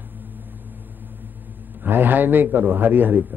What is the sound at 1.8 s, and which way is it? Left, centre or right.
A man's voice, right.